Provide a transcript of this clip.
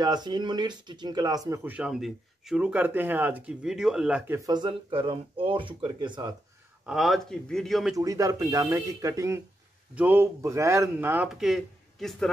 Yasin Munir stitching class में खुशामदीद। शुरू करते हैं आज की वीडियो अल्लाह के फजल, करम और शुक्र के साथ। आज की वीडियो में चूड़ीदार पंजामे की कटिंग जो बगैर नाप के किस तरह।